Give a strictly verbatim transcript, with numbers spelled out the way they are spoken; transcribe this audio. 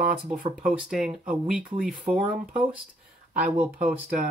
Responsible for posting a weekly forum post. I will post uh,